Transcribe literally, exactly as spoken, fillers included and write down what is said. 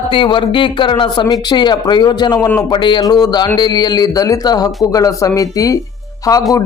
ವರ್ಗೀಕರಣ ಸಮೀಕ್ಷೆಯ ಪ್ರಯೋಜನವನ್ನು ಪಡೆಯಲು ದಾಂಡೇಲಿಯಲ್ಲಿ ದಲಿತ ಹಕ್ಕುಗಳ ಸಮಿತಿ ಹಾಗೂ.